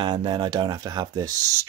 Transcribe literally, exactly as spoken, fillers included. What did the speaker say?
And then I don't have to have this.